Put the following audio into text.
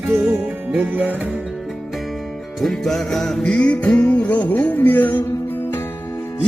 몰라. 봄바람이 불어오면.